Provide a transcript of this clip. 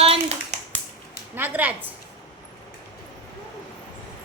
બંધ. નાગરાજ.